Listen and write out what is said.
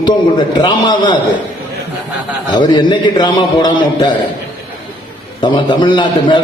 முத்தம் கொடுத்த டிராமா தான் அது. அவர் என்னைக்கு டிராமா போடாம விட்டாரு? நம்ம தமிழ்நாட்டு மேல.